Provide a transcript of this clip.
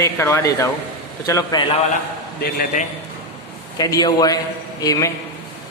एक करवा देता हूँ। तो चलो पहला वाला देख लेते हैं क्या दिया हुआ है ए में।